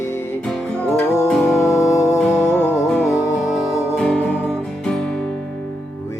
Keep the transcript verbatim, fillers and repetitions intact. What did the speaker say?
โอ้